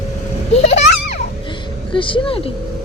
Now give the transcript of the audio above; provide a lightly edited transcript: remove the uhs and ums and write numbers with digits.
ಖುಷಿ ನೋಡಿ.